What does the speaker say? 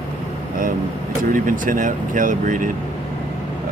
It's already been sent out and calibrated.